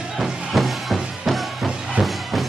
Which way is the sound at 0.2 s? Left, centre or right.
Centre.